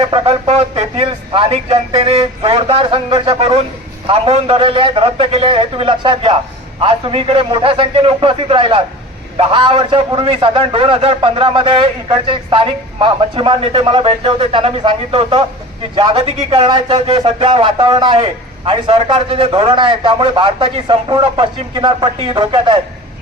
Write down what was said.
प्रकल्प तेथील स्थानिक जनतेने जोरदार संघर्ष करून थांबवून धरलेले आहेत, रद्द केले आहेत, हे तुम्ही लक्षात घ्या. आज तुम्ही इकडे मोठ्या संख्येने उपस्थित राहिलात. 10 वर्षापूर्वी साधारण 2015 मध्ये इकडचे एक स्थानिक मच्छीमार नेते मला भेटले होते. त्यांना मी सांगितलं होतं की जागतिकीकरणाचं जे सध्या वातावरण आहे आणि सरकारचे जे धोरण आहे, त्यामुळे भारताची संपूर्ण पश्चिम किनारपट्टी ही धोक्यात आहे.